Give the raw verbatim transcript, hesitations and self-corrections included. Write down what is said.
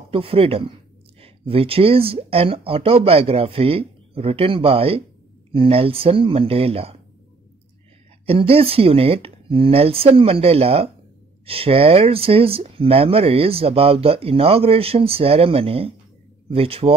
To Freedom, which is an autobiography written by Nelson Mandela. In this unit, Nelson Mandela shares his memories about the inauguration ceremony, which was